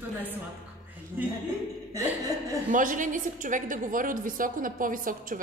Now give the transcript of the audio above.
Най-сладко. Може ли нисък човек да говори от високо на по-висок човек?